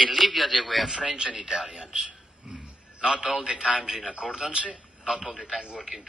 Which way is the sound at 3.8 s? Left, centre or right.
Right.